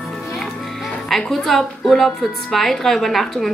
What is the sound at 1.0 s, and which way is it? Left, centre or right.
Speech, centre.